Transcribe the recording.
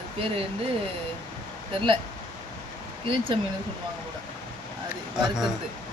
பேர் வந்து தெரில, கிளிச்ச மீன் சொல்லுவாங்க போல. அது வறுக்கிறது.